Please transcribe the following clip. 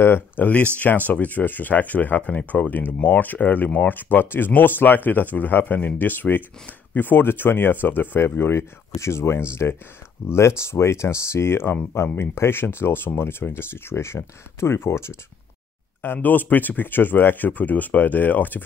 A least chance of it, which is actually happening probably in March, early March, but it's most likely that will happen in this week before the 20th of the February, which is Wednesday. Let's wait and see. I'm impatiently also monitoring the situation to report it. And those pretty pictures were actually produced by the artificial